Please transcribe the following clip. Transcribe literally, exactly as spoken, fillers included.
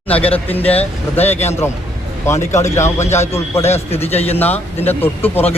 നഗരത്തിന്റെ ഹൃദയ കേന്ദ്രം പാണ്ടിക്കാട് ഗ്രാമപഞ്ചായത്ത് ഉൾപ്പെടെ സ്ഥിതി ചെയ്യുന്ന ഇതിന്റെ തൊട്ടു പുറകിൽ.